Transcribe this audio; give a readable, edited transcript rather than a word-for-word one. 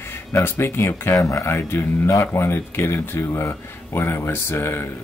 Now, speaking of camera, I do not want to get into what I was